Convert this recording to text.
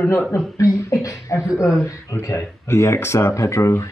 Not the PX as it was. Okay. PX Pedro.